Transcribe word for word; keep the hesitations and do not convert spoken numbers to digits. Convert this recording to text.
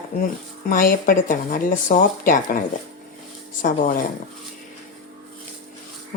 മയപ്പെടുത്തണം, നല്ല സോഫ്റ്റ് ആക്കണം ഇത് സബോളയൊന്ന്.